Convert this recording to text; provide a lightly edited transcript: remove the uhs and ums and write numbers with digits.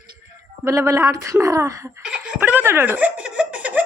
భలే భలే ఆడుతున్నారా. పడిపోతాడు వాడు.